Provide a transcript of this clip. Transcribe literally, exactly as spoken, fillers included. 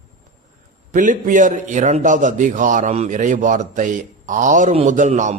பிலிப்பியர் இரண்டாவது அதிகாரம் இறைவார்த்தை ஆறு முதல் நாம்.